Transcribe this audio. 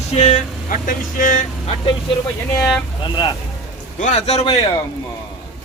2800, 2800 रुपये येणे. 15. 2000 रुपये.